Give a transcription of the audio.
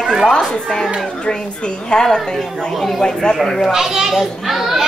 He lost his family, dreams he had a family, and he wakes up and he realizes he doesn't have it.